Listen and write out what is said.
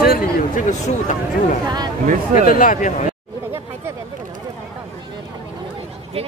这里有这个树挡住了，没事。在那边好像。你等下拍这边这个楼就拍到底是拍。